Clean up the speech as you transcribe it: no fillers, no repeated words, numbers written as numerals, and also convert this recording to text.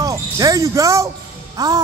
There you go.